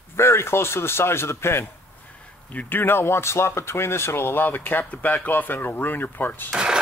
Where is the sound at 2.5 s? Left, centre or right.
Left.